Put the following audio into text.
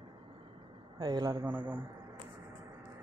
Hi, எல்லாருக்கும் வணக்கம்.